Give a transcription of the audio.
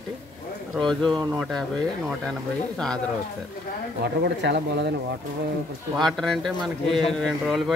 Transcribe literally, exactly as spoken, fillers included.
రోజు నూట యాభై నూట ఎనభై హాజరవుతారు. వాటర్ కూడా చాలా బాగాలేదండి. వాటర్ వాటర్ అంటే మనకి రెండు రోజులు.